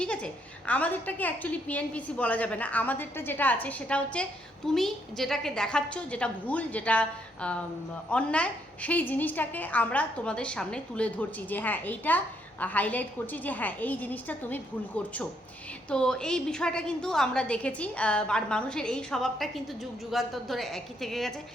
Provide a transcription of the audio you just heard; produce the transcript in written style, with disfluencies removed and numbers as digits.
ঠিক আছে? আমাদেরটাকে actually PNPC বলা যাবে না। আমাদেরটা যেটা আছে সেটা হচ্ছে তুমি যেটাকে দেখাচ্ছ, যেটা ভুল, যেটা অন্যায়, সেই জিনিসটাকে আমরা তোমাদের সামনে তুলে ধরছি যে হ্যাঁ, এইটা হাইলাইট করছি যে হ্যাঁ, এই জিনিসটা তুমি ভুল করছো। তো এই বিষয়টা কিন্তু আমরা দেখেছি। আর মানুষের এই স্বভাবটা কিন্তু যুগ যুগান্তর ধরে একই থেকে গেছে।